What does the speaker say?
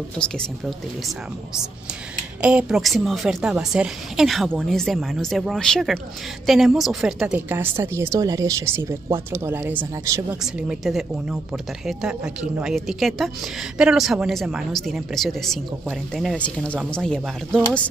Que siempre utilizamos. Próxima oferta va a ser en jabones de manos de Raw Sugar. Tenemos oferta de gasta $10, recibe $4 en Extra Bucks, límite de 1 por tarjeta. Aquí no hay etiqueta, pero los jabones de manos tienen precio de $5.49, así que nos vamos a llevar dos.